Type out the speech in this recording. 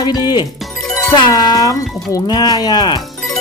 พี่ดี3โอ้โหง่ายอ่ะ